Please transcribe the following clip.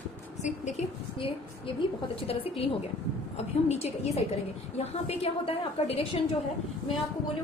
सी देखिए ये भी बहुत अच्छी तरह से क्लीन हो गया। अभी हम नीचे ये साइड करेंगे। यहाँ पे क्या होता है, आपका डायरेक्शन जो है, मैं आपको बोलूँ।